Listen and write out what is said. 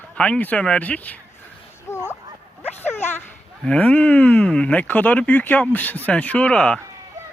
Hangisi Ömercik? Bu. Bu şuraya. Ne kadar büyük yapmışsın sen Şura.